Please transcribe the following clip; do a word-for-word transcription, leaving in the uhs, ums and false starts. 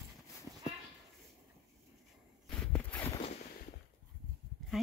Hi.